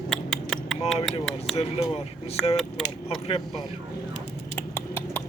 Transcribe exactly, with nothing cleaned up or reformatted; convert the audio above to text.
Mavili var, zırhlı var, müsevet var, akrep var.